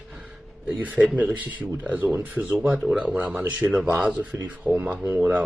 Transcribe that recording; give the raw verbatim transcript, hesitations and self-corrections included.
Gefällt mir richtig gut. Also und für sowas oder, oder mal eine schöne Vase für die Frau machen oder.